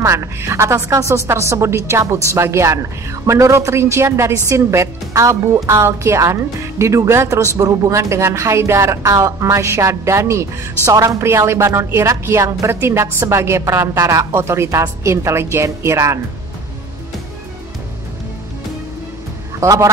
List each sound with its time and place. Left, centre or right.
0.0 s a woman's voice: right
19.6 s a woman's voice: right